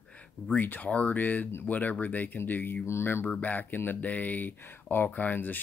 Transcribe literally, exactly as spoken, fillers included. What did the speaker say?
retarded, whatever they can do. You remember back in the day, all kinds of